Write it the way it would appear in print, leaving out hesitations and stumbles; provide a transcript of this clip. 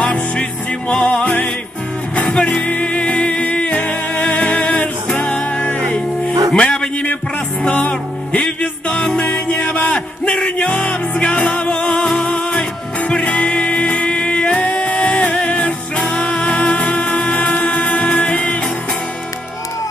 Зимой. Приезжай, мы обнимем простор и в бездонное небо нырнем с головой. Приезжай.